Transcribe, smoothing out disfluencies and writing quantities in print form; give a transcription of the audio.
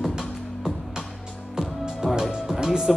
All right, I need some.